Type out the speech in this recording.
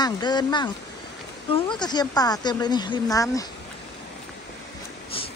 งเดินมั่ง โอ้ยกระเทียมป่าเต็มเลยนี่ริมน้ำนี่